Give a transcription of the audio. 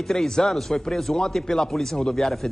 Anos, foi preso ontem pela Polícia Rodoviária Federal.